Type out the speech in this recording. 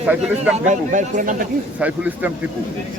সাইফুল ইসলাম টিপু। ভাইয়ের পুরো নামটা কি? সাইফুল ইসলাম টিপু।